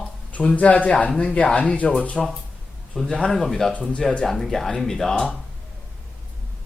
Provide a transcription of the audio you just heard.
존재하지 않는 게 아니죠. 그렇죠? 존재하는 겁니다. 존재하지 않는 게 아닙니다.